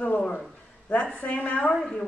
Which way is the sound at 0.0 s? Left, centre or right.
Left.